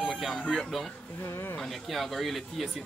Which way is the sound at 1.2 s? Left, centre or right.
Left.